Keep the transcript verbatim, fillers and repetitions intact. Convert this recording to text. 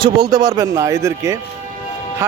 কিছু বলতে পারবেন না এদেরকে।